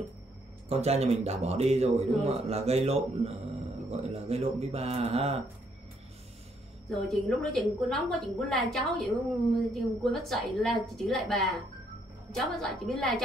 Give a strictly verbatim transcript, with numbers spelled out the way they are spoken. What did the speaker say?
Con trai nhà mình đã bỏ đi rồi đúng không ạ? Là gây lộn, gọi là gây lộn với bà ha. Rồi chị lúc đó chị có nóng quá, chị có la cháu vậy, chị quên mất dậy la chửi lại bà. Cháu mất dậy chị biết la cháu.